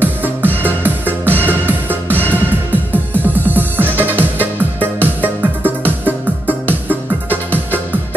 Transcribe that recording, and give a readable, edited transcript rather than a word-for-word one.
(no speech)